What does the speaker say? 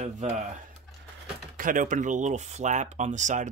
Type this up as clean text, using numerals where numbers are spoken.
I've cut open a little flap on the side of